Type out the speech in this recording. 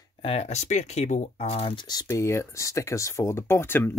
A spare cable and spare stickers for the bottom.